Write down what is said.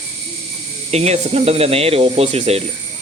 ഇങ്ങനെ കണ്ടതിന്റെ നേരെ ഓപ്പോസിറ്റ് സൈഡിൽ.